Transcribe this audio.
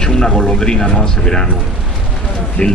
Una golondrina no hace verano. El